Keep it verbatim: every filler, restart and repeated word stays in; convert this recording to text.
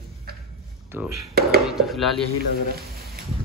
तो अभी तो फ़िलहाल यही लग रहा है।